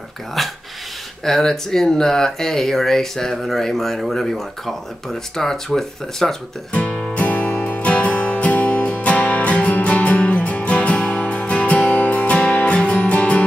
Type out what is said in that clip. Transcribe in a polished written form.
I've got. And it's in A or A7 or A minor, whatever you want to call it. But it starts with this.